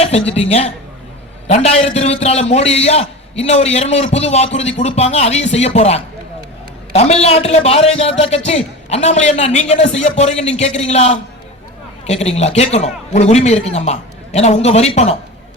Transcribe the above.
செஞ்சிட்டீங்க. 2024 மோடி ஐயா இன்னும் ஒரு 200 புது வாக்குறுதி கொடுப்பாங்க, அதையும் செய்ய போறாங்க. தமிழ்நாட்டுல பாரதிய ஜனதா கட்சி அண்ணாமலை அண்ணா நீங்க என்ன செய்ய போறீங்க நீங்க கேக்குறீங்களா? கேக்குறீங்களா? கேட்கணும், உங்களுக்கு உரிமை இருக்குங்கம்மா. ஏன்னா உங்க வரி பணம்.